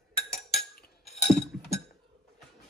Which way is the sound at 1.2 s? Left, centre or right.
Left.